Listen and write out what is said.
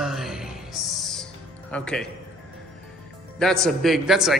Nice. Okay. That's like